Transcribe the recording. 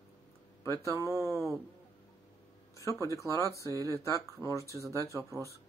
Поэтому все по декларации или так можете задать вопрос.